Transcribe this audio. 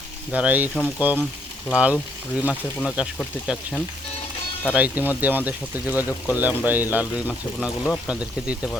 যারা এইরকম লাল রুই মাছের পোনা চাষ করতে চাচ্ছেন, তারা ইতিমধ্যে আমাদের সাথে যোগাযোগ করলে আমরা এই লাল রুই মাছের পোনাগুলো আপনাদেরকে দিতে পারব।